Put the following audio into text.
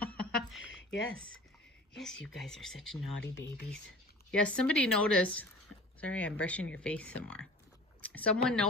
Yes. Yes, you guys are such naughty babies. Yes, somebody noticed. Sorry, I'm brushing your face some more. Someone